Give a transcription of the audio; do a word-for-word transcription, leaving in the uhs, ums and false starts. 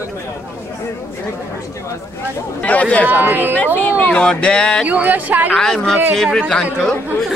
Your dad. You, your shadow. I'm her favorite uncle.